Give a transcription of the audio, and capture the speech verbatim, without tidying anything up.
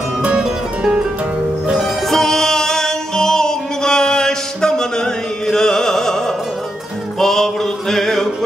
Falou-me desta maneira, pobre do teu.